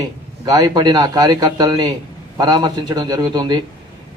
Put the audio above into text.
గాయపడిన కార్యకర్తల్ని పరామర్శించడం జరుగుతుంది.